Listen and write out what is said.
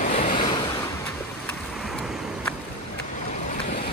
(no speech)